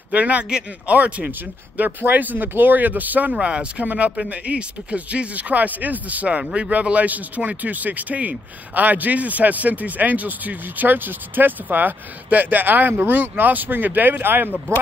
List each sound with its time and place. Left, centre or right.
0.1 s speech: right